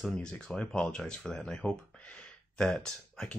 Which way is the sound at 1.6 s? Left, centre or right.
Centre.